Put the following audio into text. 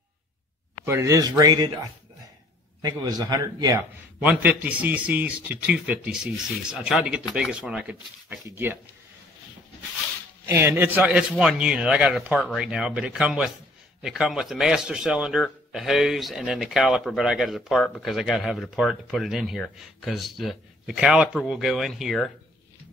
But it is rated, I think it was 100, yeah, 150 cc's to 250 cc's. I tried to get the biggest one I could get. And it's one unit. I got it apart right now, but it come with the master cylinder, the hose, and then the caliper. But I got it apart because I got to have it apart to put it in here, because the caliper will go in here.